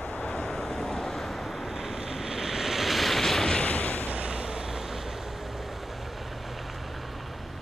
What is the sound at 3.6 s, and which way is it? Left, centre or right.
Artillery fire, left.